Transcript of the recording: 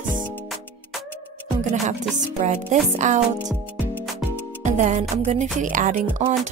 I'm gonna have to spread this out, and then I'm gonna be adding on